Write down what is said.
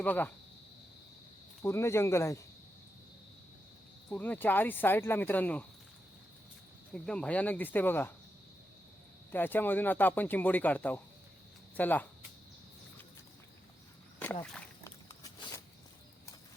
बघा, पूर्ण जंगल आहे, पूर्ण चारही साईडला मित्रांनो, एकदम भयानक दिसते बघा. त्याच्यामधून आता आपण चिंबोडी काढताव. चला.